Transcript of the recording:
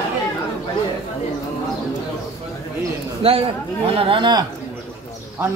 రానా.